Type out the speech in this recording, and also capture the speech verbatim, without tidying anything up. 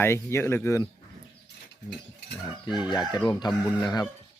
เยอะเหลือเกิน นะครับที่อยากจะร่วมทำบุญนะครับ